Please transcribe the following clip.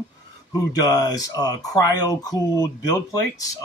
who does cryo-cooled build plates.